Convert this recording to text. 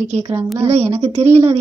கேக்குறாங்களா. இல்ல எனக்கு தெரியல அது.